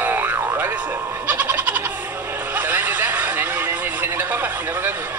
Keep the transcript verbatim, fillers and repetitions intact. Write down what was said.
Bagus ya. Kita lanjut ya, nyanyi-nyanyi di sini tidak apa-apa, tidak apa-apa.